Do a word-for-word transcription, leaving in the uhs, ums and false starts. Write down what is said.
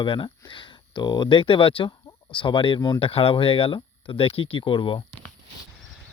হবে না। তো দেখতে পাচ্ছ সবারই মনটা খারাপ হয়ে গেল। তো দেখি কি করব।